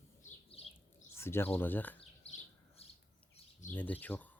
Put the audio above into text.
Sıcak olacak. Ne de çok.